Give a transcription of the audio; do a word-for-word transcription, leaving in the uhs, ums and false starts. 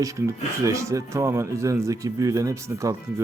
Beş günlük bu süreçte tamamen üzerinizdeki büyülerin hepsini kalktığını